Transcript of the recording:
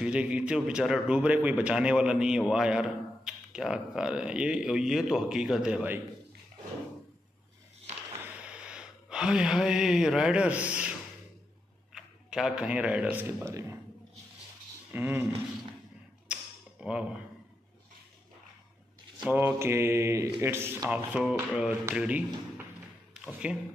तस्वीरें खींचते वो बेचारा डूब रहे, कोई बचाने वाला नहीं है। वाह यार क्या कर रहे हैं ये तो हकीकत है भाई। हाय हाय राइडर्स, क्या कहें राइडर्स के बारे में। वाह, okay, it's also 3D। Okay.